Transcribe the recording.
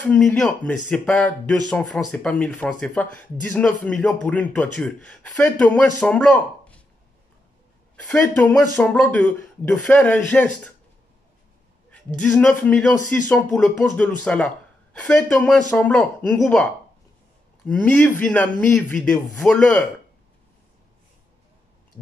Millions, mais c'est pas 200 francs, c'est pas 1000 francs, c'est pas 19 millions pour une toiture. Faites au moins semblant. Faites au moins semblant de faire un geste. 19 millions 600 pour le poste de Loussala. Faites au moins semblant. Nguba. Mivi na mivi des voleurs.